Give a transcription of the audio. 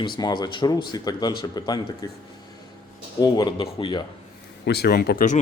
Смазати шрус і так далі. Питань таких овер дохуя. Ось я вам покажу.